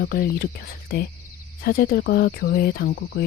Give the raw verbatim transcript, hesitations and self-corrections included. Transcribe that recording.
일으켰을 때 사제들과 교회 당국의.